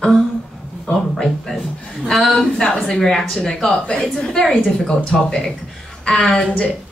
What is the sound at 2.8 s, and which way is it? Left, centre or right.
Speech, centre.